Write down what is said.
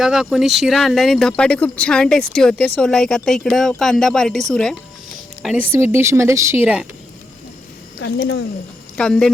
काकूनी शिरा आणला आणि धपाटे खूप छान टेस्टी होते. सो लाईक आता इकडं कांदा पार्टी सुरू आहे आणि स्वीट डिशमध्ये शिरा आहे. कांदे. कांदे.